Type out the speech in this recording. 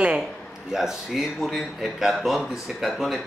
Για σίγουρη 100%